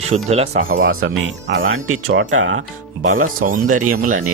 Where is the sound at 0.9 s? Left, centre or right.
Right.